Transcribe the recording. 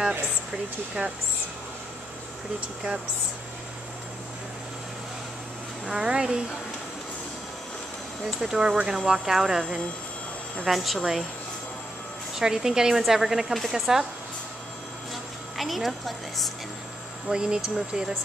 Cups, pretty teacups, pretty teacups. Alrighty. There's the door we're going to walk out of and eventually. Shar, do you think anyone's ever going to come pick us up? No. I need to plug this in. Well, you need to move to the other side.